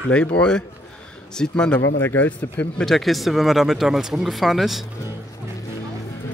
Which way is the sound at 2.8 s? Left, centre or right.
Centre.